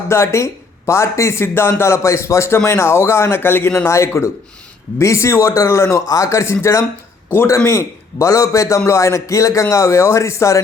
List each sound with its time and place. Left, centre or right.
0.1 s speech: left